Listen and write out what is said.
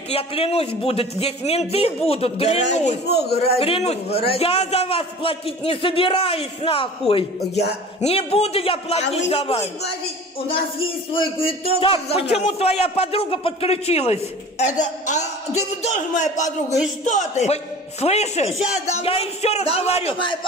Я клянусь, будут. Здесь менты будут, клянусь. Да ради бога, ради клянусь. Бога, ради Я за вас платить не собираюсь, нахуй. Не буду я платить за вас. Платить. У нас есть свой квиток. Так, почему твоя подруга подключилась? Это, а ты тоже моя подруга, и что ты? Слышишь? Сейчас, давно, я еще раз говорю.